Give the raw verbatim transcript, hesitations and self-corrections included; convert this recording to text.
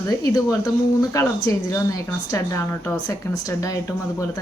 ഇതുപോലത്തെ മൂന്ന് കളർ ചേഞ്ചിൽ വന്നേക്കണ സ്റ്റഡാണ് കേട്ടോ. സെക്കൻഡ് സ്റ്റഡായിട്ടും അതുപോലെ.